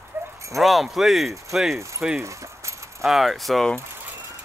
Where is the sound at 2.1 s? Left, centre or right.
Right.